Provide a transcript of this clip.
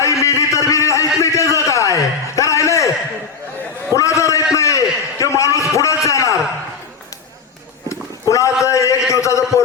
आई मेली तर बी राहत नाही, त्याचं काय काय राहिलंय? कुणाचं राहत नाही, ते माणूस पुढेच जाणार. कुणाचं एक दिवसाचं पोर.